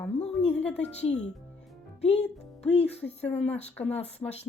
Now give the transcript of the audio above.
Шановні глядачі, підписуйтесь на наш канал Смачна.